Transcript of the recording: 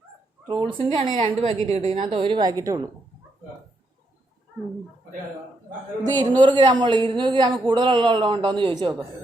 റൂൾസിന്റെ ആണെങ്കിൽ 2 പാക്കറ്റ് കിട്ടും, ഇതിനകത്ത് ഒരു പാക്കറ്റേ ഉള്ളൂ. ഇത് 200 ഗ്രാമുള്ളൂ. 200 ഗ്രാം കൂടുതലുള്ളതുണ്ടോയെന്ന് ചോദിച്ചു നോക്ക്.